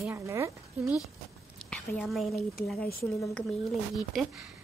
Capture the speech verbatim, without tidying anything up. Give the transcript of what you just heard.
ആണ് ഇനി. അപ്പോൾ ഞാൻ മേലെകിട്ടില്ല ഗൈസ്. ഇനി നമുക്ക് മേലെകിയിട്ട്.